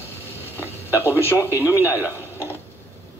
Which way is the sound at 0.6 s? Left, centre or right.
Left.